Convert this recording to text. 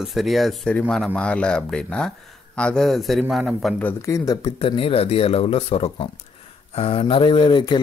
சரியாக செரிமானம் ஆகலை அப்படின்னா அதை செரிமானம் பண்ணுறதுக்கு இந்த பித்த நீர் அதிக அளவில் சுரக்கும். நிறைய பேர்.